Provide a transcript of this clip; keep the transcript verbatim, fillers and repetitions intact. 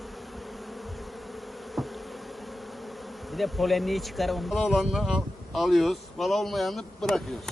Bir de polenliği çıkar onu. Bala olanını al- alıyoruz. Bala olmayanını bırakıyoruz.